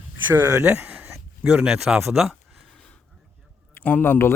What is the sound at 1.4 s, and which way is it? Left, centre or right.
Speech, centre.